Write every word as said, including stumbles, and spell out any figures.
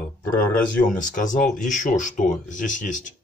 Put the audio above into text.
Про разъемы сказал. Еще что, здесь есть.